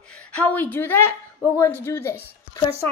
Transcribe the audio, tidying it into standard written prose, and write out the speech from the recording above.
How we do that? We're going to do this. Press